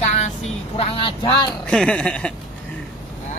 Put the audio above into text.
Kasih kurang ajar.